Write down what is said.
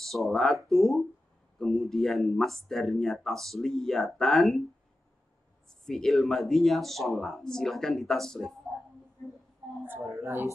Sholatu, kemudian masdarnya tasliyatan, fi'il madinya sholat. Silahkan ditasrif. Sholat.